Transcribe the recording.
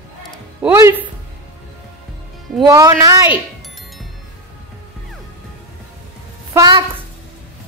Wolf, ஓநாய். Fox.